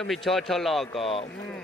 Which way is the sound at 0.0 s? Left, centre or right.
Centre.